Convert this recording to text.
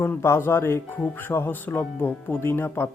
এখন বাজারে খুব সহজলভ্য পুদিনা পাতা।